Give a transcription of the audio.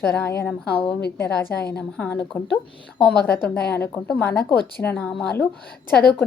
నమః, ఓం విఘ్నరాజాయ నమః అనుకుంటూ, ఓం వక్రతుండాయ అనుకుంటూ మనకు వచ్చిన నామాలు చదువుకున్న.